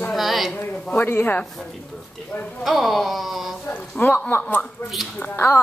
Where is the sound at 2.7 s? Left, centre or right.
Centre.